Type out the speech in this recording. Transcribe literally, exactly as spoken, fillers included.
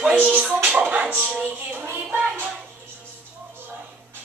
Where's this come from, man? Actually give me back.